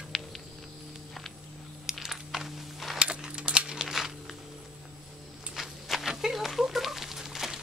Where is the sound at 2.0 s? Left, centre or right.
Centre.